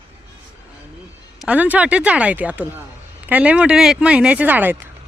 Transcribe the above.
अजून छोटीच झाड आहे ती अतुल, काय लई मोठी नाही, एक महिन्याची झाड आहेत.